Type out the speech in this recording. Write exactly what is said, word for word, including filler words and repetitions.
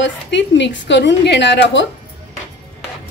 व्यवस्थित मिक्स करून घेणार आहोत.